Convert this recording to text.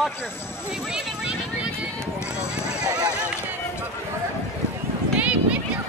Stay with your